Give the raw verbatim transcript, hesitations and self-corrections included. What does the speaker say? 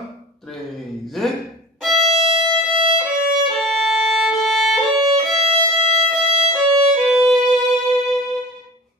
Três e...